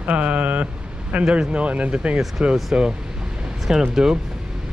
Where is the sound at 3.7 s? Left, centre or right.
Centre.